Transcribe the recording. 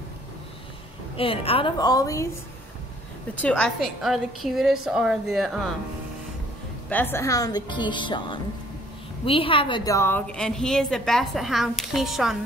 And out of all these, the two I think are the cutest are the Basset Hound and the Keeshond. We have a dog, and he is the Basset Hound Keeshond